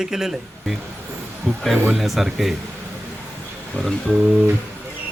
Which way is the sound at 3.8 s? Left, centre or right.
Left.